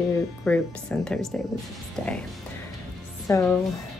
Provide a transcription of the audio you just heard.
Do groups, and Thursday was his day. So.